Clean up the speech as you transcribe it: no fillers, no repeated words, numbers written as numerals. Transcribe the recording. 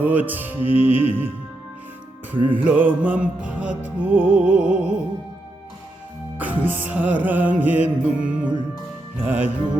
아버지 불러만 봐도 그 사랑의 눈물 나요.